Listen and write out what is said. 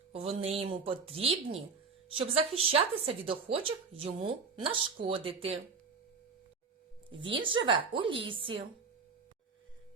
Вони йому потрібні, щоб захищатися від охочих йому нашкодити. Він живе у лісі.